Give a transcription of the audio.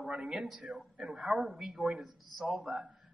Running into, and how are we going to solve that?